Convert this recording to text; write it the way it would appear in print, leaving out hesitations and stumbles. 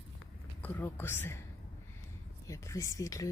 Крокуси, як висвітлює.